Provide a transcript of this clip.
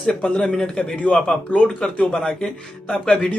से 15 मिनट का वीडियो आप अपलोड करते हो बना के, तो आपका वीडियो।